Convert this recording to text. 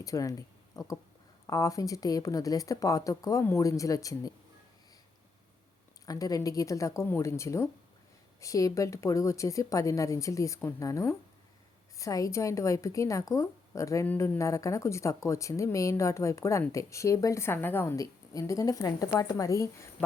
చూడండి, ఒక half inch టేపును వదిలేస్తే పాతక్కువ 3 ఇంచులు వచ్చింది. అంటే 2 గీతలు తక్కువ 3 ఇంచులు. షేప్ బెల్ట్ పొడుగు వచ్చేసి 10.5 ఇంచులు తీసుకుంటున్నాను. సైడ్ జాయింట్ వైపుకి నాకు 2.5 కన్నా కొంచెం తక్కువ వచ్చింది. మెయిన్ డాట్ వైపు కూడా అంతే. షేప్ బెల్ట్ సన్నగా ఉంది, ఎందుకంటే ఫ్రంట్ పార్ట్ మరీ.